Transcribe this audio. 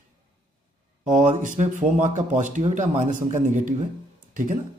और इसमें 4 मार्क का पॉजिटिव है बेटा, -1 का नेगेटिव है, ठीक है ना।